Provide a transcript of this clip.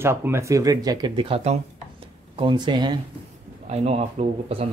आपको मैं favourite jacket दिखाता हूँ कौन से हैं। I know आप लोगों को पसंद।